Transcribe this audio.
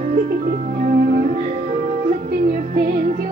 Flipping your fins, you.